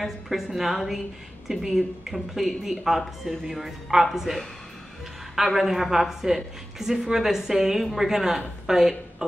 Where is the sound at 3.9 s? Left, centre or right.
Centre.